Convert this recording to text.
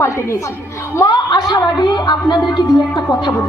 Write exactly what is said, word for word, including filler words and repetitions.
পাল্টে নিয়েছি। মা আসার আগে আপনাদেরকে দু একটা কথা বলি।